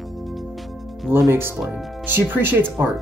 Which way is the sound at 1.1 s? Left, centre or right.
Right.